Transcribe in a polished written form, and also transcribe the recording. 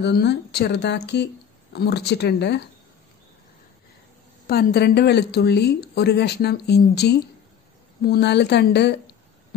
അതൊന്ന് ചെറുതാക്കി മുറിച്ചിട്ടുണ്ട്. 12 വെളുത്തുള്ളി, ഒരു കഷ്ണം ഇഞ്ചി, 3-4 തണ്ട്.